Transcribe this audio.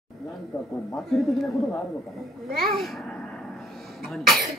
なんかこう祭り的なことがあるのかな。ない。何？